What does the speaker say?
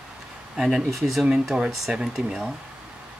And then if you zoom in towards 70 mil,